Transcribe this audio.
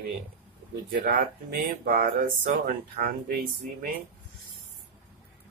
गुजरात में 1298 ईस्वी में।